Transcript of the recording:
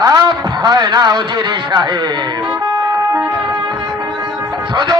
লাভ হয় না উজির সাহেব। শুধু।